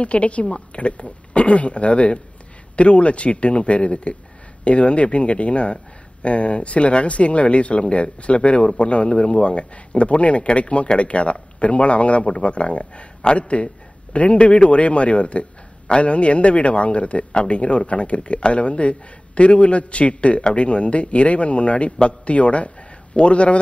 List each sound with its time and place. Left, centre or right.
0.0 s a woman's voice: left